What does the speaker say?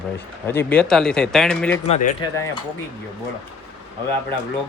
ભાઈ, હજી 42 થઈ, 3 મિનિટમાં હેઠે તો અહીંયા પોગી ગયો. બોલો, હવે આપણા વ્લોગ.